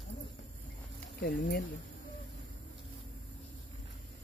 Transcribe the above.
Kơ lơmiet.